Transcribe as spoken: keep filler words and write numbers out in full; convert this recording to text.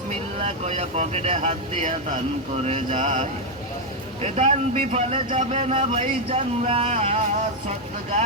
বিসমিল্লাহ কয়া পকেটে হাত দিয়া দান করে যায়, এ দান বিফলে যাবে না ভাই জানরা। সদকা।